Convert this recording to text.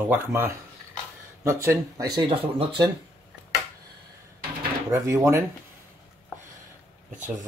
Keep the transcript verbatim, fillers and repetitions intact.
I'll whack my nuts in. Like I say, you don't have to put nuts in. Whatever you want in. Bits of